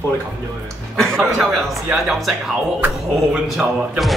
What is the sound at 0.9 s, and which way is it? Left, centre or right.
Speech, centre.